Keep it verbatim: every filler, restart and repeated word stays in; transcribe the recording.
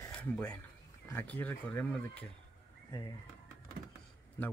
Bueno, aquí recordemos de que eh,